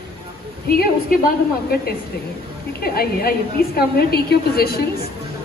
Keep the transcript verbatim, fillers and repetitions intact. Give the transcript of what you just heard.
ठीक है, उसके बाद हम आपका टेस्ट लेंगे। ठीक है, आइए आइए, please come here, take your positions.